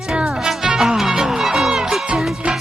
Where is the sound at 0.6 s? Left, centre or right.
Centre.